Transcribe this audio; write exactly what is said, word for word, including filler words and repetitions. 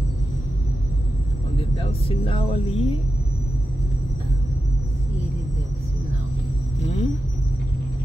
Onde dá o sinal ali. Se ele der o sinal. Hum?